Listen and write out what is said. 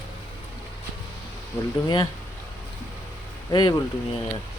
বল্টু মিয়া, এই বল্টু মিয়া।